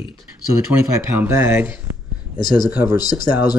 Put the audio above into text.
So the 25-pound bag, it says it covers 6,000.